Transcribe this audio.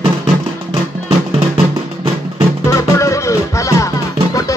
ತಿಳ್ಕೊಳ್ಳೋರಿಗೆ ಫಲ.